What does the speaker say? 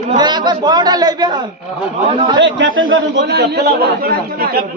একবার বড়টা লেবে। এই ক্যাপ্টেন।